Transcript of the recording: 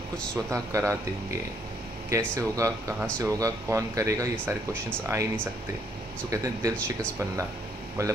कुछ स्वतः करा देंगे। कैसे होगा, कहाँ से होगा, कौन करेगा, ये सारे क्वेश्चंस आ ही नहीं सकते। इसको कहते हैं दिल शिकस्त बनना, मतलब।